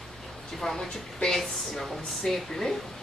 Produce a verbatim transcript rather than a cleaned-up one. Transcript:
Tive uma noite péssima, como sempre, né?